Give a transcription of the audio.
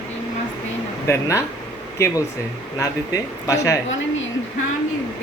ডিম মাছ দেই না। দেন না? কে বলছে না দিতে বাসায়? বলেনি না, আমি।